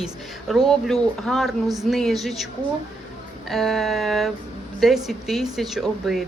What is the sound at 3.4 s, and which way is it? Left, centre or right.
A woman's voice, centre.